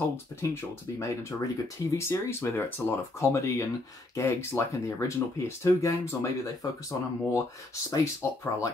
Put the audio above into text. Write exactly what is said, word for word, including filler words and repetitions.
Holds potential to be made into a really good T V series, whether it's a lot of comedy and gags like in the original P S two games, or maybe they focus on a more space opera like